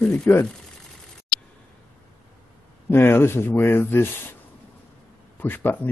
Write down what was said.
Pretty good. Now this is where this push button